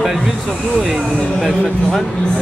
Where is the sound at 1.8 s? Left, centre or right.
Centre.